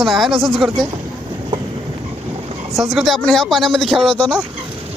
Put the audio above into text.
नाही आहे ना संस्कृती? संस्कृती, आपण ह्या पाण्यामध्ये खेळलो होतो ना.